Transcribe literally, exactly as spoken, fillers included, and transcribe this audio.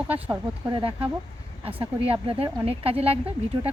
প্রকার শরবত করে দেখাবো। আশা করি আপনাদের অনেক কাজে লাগবে ভিডিওটা।